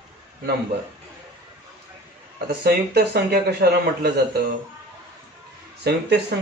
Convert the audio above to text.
Number. आता संयुक्त संख्या कशाला म्हटलं जातं? संयुक्त.